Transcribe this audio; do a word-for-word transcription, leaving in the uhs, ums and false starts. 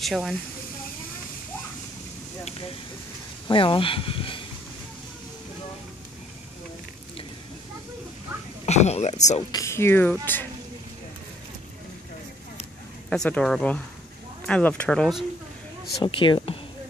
Chilling. Well, oh, that's so cute. That's adorable. I love turtles. So cute.